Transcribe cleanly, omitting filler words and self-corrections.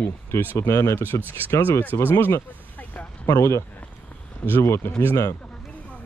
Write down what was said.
То есть вот, наверное, это все-таки сказывается. Возможно, порода животных, не знаю.